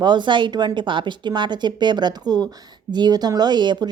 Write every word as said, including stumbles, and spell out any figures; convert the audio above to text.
బహుశా ఇటువంటి పాపిష్టి మాట చెప్పే బ్రతుకు జీవితంలో ఏ పురుషుడు.